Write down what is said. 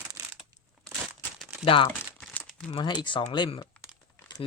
ดาบ มาให้อีก2เล่มครับ